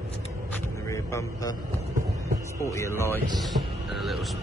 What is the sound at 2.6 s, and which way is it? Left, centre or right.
Speech, centre.